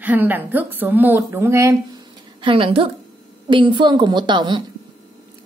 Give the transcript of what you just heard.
Hằng đẳng thức số 1 đúng không em? Hằng đẳng thức bình phương của một tổng.